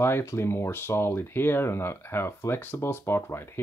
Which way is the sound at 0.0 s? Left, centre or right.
Left.